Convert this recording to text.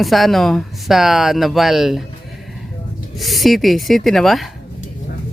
Sa ano, sa Naval City. City na ba?